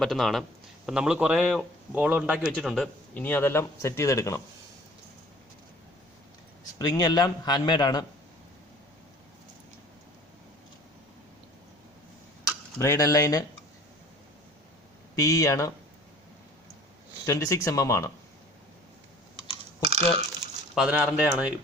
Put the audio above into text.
പറ്റുന്നതാണ്. അപ്പം നമ്മൾ കുറേ ബോൾ ഉണ്ടാക്കി വെച്ചിട്ടുണ്ട്. ഇനി അതെല്ലാം സെറ്റ് ചെയ്തെടുക്കണം. സ്പ്രിങ് എല്ലാം ഹാൻഡ് മെയ്ഡാണ്. Bridal line PE ആണ്. 26 mm ആണ്. ഹുക്ക് 16-ന്റെ ആണ്.